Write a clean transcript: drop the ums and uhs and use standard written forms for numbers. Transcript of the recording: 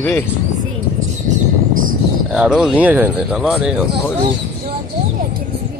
Vê? Sim. É a rolinha, gente. A rolinha. Eu adorei aquele.